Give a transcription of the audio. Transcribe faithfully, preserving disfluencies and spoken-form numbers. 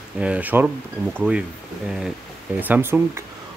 آه، شارب، وميكرويف آه، آه، سامسونج.